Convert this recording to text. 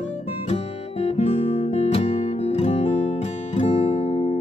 (no speech)